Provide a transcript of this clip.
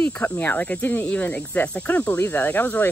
Cut me out. Like I didn't even exist. I couldn't believe that. Like I was really